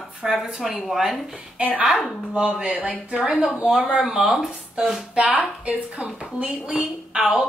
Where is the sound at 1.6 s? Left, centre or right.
Right.